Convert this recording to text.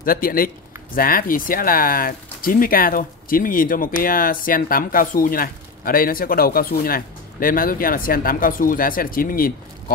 Rất tiện ích. Giá thì sẽ là 90k thôi, 90.000 cho một cái sen tắm cao su như này. Ở đây nó sẽ có đầu cao su như này. Lên mã giúp cho em là sen tắm cao su, giá sẽ là 90.000. Có.